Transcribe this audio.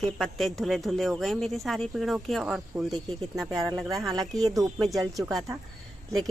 के पत्ते धुले धुले हो गए मेरे सारे पेड़ों के, और फूल देखिए कितना प्यारा लग रहा है। हालांकि ये धूप में जल चुका था, लेकिन।